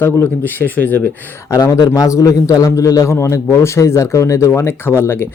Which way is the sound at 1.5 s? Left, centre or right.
Left.